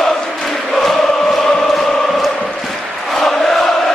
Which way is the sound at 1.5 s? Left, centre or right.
Centre.